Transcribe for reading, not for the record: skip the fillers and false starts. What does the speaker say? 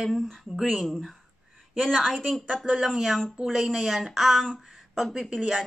Green. Yan lang, I think tatlo lang yung kulay na yan ang pagpipilian.